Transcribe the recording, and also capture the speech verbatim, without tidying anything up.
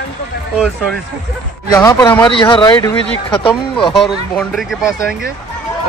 ओ sorry. यहाँ पर हमारी यह राइड हुई जी ख़त्म और उस बाउंड्री के पास आएंगे।